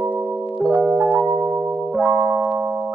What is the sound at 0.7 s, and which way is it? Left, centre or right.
Music, centre.